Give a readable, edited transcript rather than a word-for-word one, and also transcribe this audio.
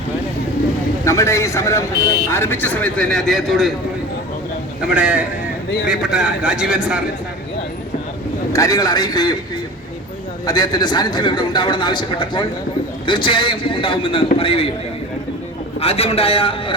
നമ്മുടെ ഈ സമരം ആരംഭിച്ച സമയത്ത് തന്നെ അദ്ദേഹത്തോട് നമ്മുടെ പ്രിയപ്പെട്ട രാജീവൻ സാർ കാര്യങ്ങൾ അറിയിക്കുകയും അദ്ദേഹത്തിന്റെ സാന്നിധ്യം ഇവിടെ ഉണ്ടാവണമെന്ന് ആവശ്യപ്പെട്ടപ്പോൾ തീർച്ചയായും ഉണ്ടാവുമെന്ന് പറയുകയും ആദ്യമുണ്ടായ.